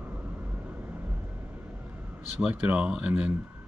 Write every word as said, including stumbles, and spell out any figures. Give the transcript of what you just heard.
Select it all and then